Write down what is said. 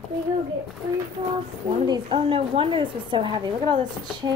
We go get free Frosties. One of these. Oh, no wonder this was so heavy. Look at all this chain.